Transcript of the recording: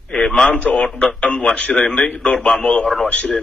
Maanta oo dhan waan shiraynay, dhowr maalmood oo horena waan shiraynay.